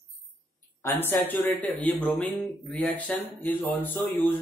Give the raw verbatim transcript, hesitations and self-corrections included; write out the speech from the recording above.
Unsaturated, ये bromine reaction is also used.